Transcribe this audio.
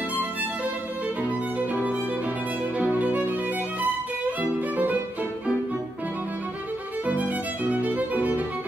(no speech)